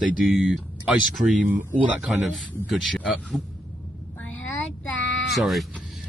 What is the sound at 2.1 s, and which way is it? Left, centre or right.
Speech, centre.